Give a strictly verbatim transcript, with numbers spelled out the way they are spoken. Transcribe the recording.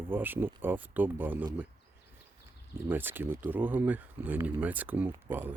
Переважно автобанами, німецькими дорогами на німецькому паливі.